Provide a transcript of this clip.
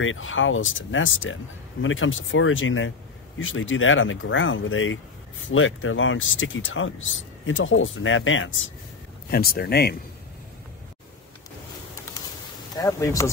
Create hollows to nest in. And when it comes to foraging, they usually do that on the ground where they flick their long sticky tongues into holes to nab ants, hence their name. That leaves us